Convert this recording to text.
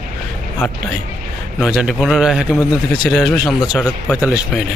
8টায়। নৌযানটি পুনরায় হাকিমুদ্দিন থেকে ছেড়ে আসবে সন্ধ্যা 6টা 45 মিনিটে।